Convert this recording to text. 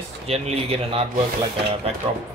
Generally you get an artwork like a backdrop.